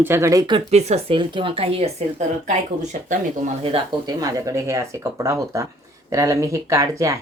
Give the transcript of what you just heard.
तुमच्याकडे कटपीस असेल किंवा काही असेल तर काय करू शकता, मी तुम्हाला हे दाखवते. माझ्याकडे हे असे कपडा होता, तर ह्याला मी हे काठ जे आहे.